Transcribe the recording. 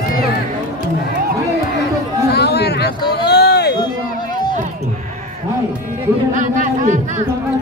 Sawer atuh euy. Baik, kita lakukan lagi.